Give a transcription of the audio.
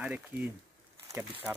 Área que habitaram.